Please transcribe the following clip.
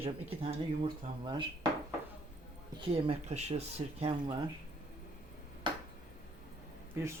İki tane yumurtam var. 2 yemek kaşığı sirkem var. Bir